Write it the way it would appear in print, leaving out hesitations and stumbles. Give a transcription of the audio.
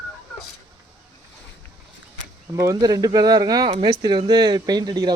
நம்ம வந்து 2 பேர் தான் இருக்கோம். மேஸ்திரி வந்து பெயிண்ட் அடிக்கிற.